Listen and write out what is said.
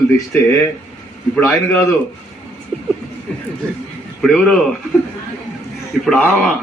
తెస్తే ఇప్పుడు ఆయన కాదు, ఇప్పుడు ఎవరు, ఇప్పుడు ఆమె.